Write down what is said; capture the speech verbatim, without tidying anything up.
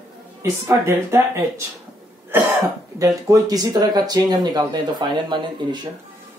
इसका delta H, कोई किसी तरह का चेंज हम निकालते हैं तो final minus initial.